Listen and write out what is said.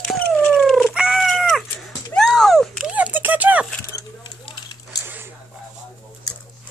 Ah! No! We have to catch up.